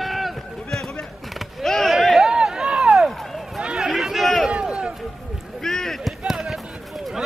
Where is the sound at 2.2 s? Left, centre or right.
Centre.